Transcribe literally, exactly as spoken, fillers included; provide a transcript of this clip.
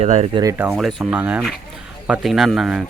தான் இருக்குது ரேட், அவங்களே சொன்னாங்க. பார்த்தீங்கன்னா.